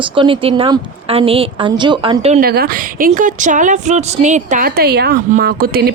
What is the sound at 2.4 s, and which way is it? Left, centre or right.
A woman's voice, right.